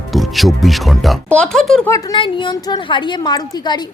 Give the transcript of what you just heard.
24 ঘন্টা। পথ দুর্ঘটনায় নিয়ন্ত্রণ হারিয়ে মারুতি গাড়ি।